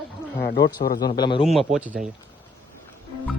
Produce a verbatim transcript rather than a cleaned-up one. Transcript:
હા, દોઢસો વર્ષ જૂનું. પેલા અમે રૂમમાં પહોંચી જઈએ.